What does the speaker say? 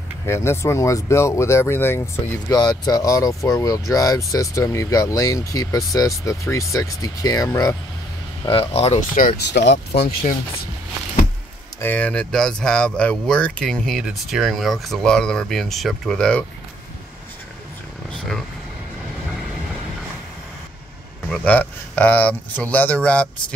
And this one was built with everything. So you've got auto four-wheel drive system, you've got lane keep assist, the 360 camera, auto start stop functions. And it does have a working heated steering wheel because a lot of them are being shipped without. Let's try to zoom this out. About that. So leather wrapped